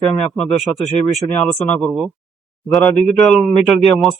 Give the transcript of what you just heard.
আমি আপনাদের সাথে সেই বিষয় নিয়ে আলোচনা করব। যারা ডিজিটাল মিটার দিয়ে।